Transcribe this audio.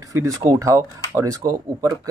फिर इसको उठाओ और इसको ऊपर।